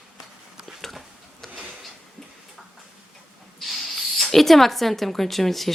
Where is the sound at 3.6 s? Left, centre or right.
Centre.